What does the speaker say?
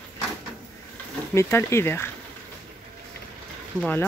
Métal et verre. Voilà.